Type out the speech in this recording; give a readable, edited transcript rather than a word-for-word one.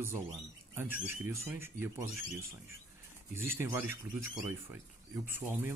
Ao ano, antes das criações e após as criações. Existem vários produtos para o efeito. Eu pessoalmente